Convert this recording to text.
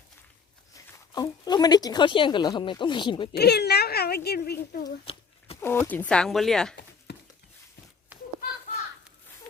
เอ้าเราไม่ได้กินข้าวเที่ยงกันเหรอทำไมต้องมากินก๋วยเตี๋ยว กินแล้วค่ะไปกินบิงซู โอ้กินซางบ่เลีย